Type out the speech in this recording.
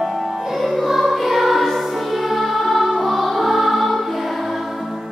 Tik laukia sniego laukia.